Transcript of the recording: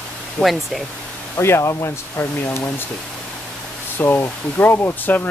Wednesday. Oh yeah, on Wednesday, pardon me, on Wednesday. So we grow about 7